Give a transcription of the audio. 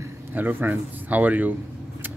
Hello friends, how are you?